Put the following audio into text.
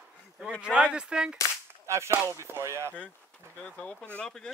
Have you tried this thing? I've shot one before, yeah. Okay, so open it up again.